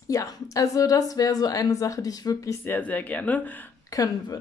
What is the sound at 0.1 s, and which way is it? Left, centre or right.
A woman's voice, left.